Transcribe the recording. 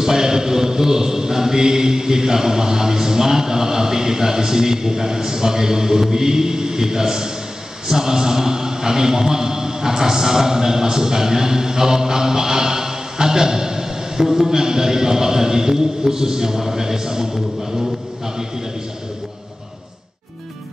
Supaya betul-betul nanti kita memahami semua, dalam arti kita di sini bukan sebagai menggurui, kita sama-sama kami mohon atas saran dan masukannya. Kalau tanpa ada dukungan dari Bapak dan Ibu, khususnya warga Desa Membulu Baru, kami tidak bisa berbuat apa-apa.